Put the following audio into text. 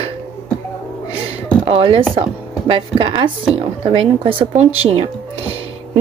Olha só, vai ficar assim, ó, tá vendo? Com essa pontinha.